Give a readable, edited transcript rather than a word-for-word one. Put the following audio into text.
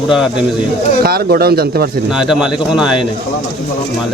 পুরা ড্যামেজ হয়ে গেছে। কার গোডাউন জানতে পারছেন? না, এটা মালিক কোনো আয় নাই। মালিক।